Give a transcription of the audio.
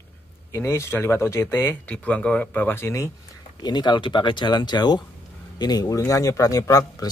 Ini sudah lewat OCT, dibuang ke bawah sini. Ini kalau dipakai jalan jauh, ini ulinya nyiprat-nyiprat.